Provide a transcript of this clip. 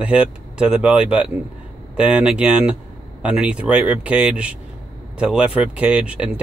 The hip to the belly button. Then again, underneath the right rib cage to the left rib cage and